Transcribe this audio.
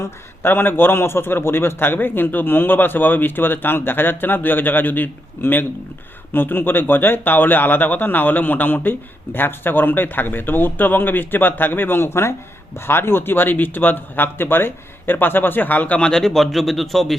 তার মানে গরম অস্বস্তিকর পরিবেশ থাকবে। কিন্তু মঙ্গলবার সেভাবে বৃষ্টিপাতের চান্স দেখা যাচ্ছে না। দু এক জায়গায় যদি মেঘ নতুন করে গজায় তাহলে আলাদা কথা, না হলে মোটামুটি ভ্যাপসা গরমটাই থাকবে। তবে উত্তরবঙ্গে বৃষ্টিপাত থাকবে এবং ওখানে ভারী অতি ভারী বৃষ্টিপাত থাকতে পারে। এর পাশাপাশি হালকা মাঝারি বজ্রবিদ্যুৎ সহ।